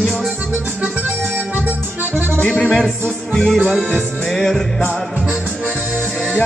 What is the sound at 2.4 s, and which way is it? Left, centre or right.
Music, left.